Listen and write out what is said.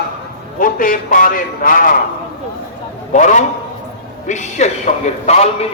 হতে পারে না, বরং বিশ্বের সঙ্গে তাল।